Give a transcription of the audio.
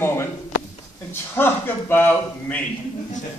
Moment and talk about me.